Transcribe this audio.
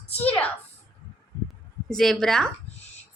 Giraffe. Zebra.